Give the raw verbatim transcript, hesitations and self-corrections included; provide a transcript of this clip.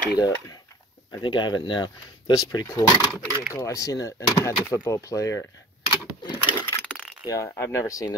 Beat up. I think I have it now. This is pretty cool vehicle. I've seen it and had the football player. Yeah, I've never seen this.